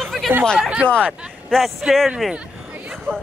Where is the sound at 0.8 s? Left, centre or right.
Centre.